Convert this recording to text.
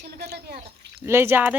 लय जादा.